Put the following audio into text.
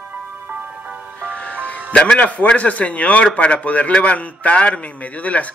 Dame la fuerza, Señor, para poder levantarme en medio de las